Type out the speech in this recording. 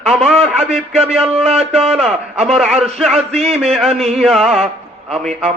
আমার হাবিবকে আমি আল্লাহ তাআলা আমার আরশে আজিমে আনিয়া আমি।